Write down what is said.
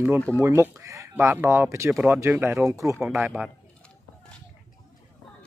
នួន6មុខបាទដល់ប្រជាពលរដ្ឋយើងដែលរងគ្រោះផងដែរបាទ។